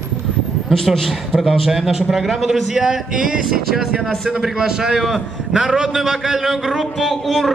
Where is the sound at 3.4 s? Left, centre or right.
Centre.